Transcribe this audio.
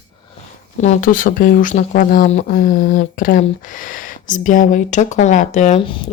No tu sobie już nakładam krem z białej czekolady.